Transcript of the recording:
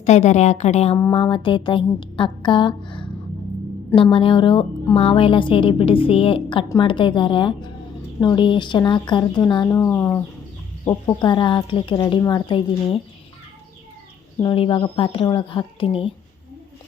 ಇದ್ದಾರೆ ಆ ಕಡೆ ಅಮ್ಮ ಮತ್ತು ತಂಗಿ, ಅಕ್ಕ, ನಮ್ಮ ಮನೆಯವರು, ಮಾವ ಎಲ್ಲ ಸೇರಿ ಬಿಡಿಸಿ ಕಟ್ ಮಾಡ್ತಾಯಿದ್ದಾರೆ. ನೋಡಿ ಎಷ್ಟು ಚೆನ್ನಾಗಿ ಕರೆದು ನಾನು ಉಪ್ಪು ಖಾರ ಹಾಕಲಿಕ್ಕೆ ರೆಡಿ ಮಾಡ್ತಾಯಿದ್ದೀನಿ. ನೋಡಿ, ಇವಾಗ ಪಾತ್ರೆ ಒಳಗೆ ಹಾಕ್ತೀನಿ.